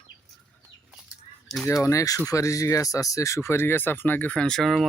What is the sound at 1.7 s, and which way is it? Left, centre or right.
Speech, left.